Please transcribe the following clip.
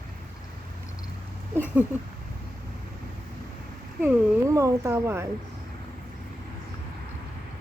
หืมมองตาหวาน